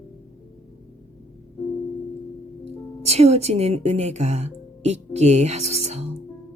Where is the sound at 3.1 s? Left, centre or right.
Right.